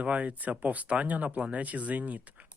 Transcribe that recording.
Називається "Повстання на планеті Зеніт".